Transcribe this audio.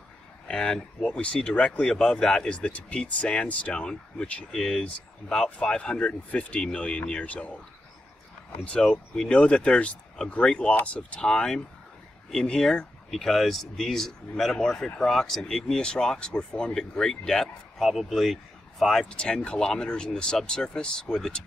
And what we see directly above that is the Tapeats sandstone, which is about 550 million years old. And so we know that there's a great loss of time in here because these metamorphic rocks and igneous rocks were formed at great depth, probably 5 to 10 kilometers in the subsurface, where the